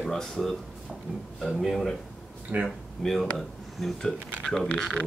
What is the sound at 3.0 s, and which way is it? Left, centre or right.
Speech, centre.